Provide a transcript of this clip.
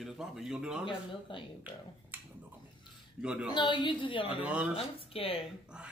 It's popping. You gonna do the honors? You got milk on you, bro. Milk on me. You gonna do the honors? No, you do the honors. I do honors? I'm scared.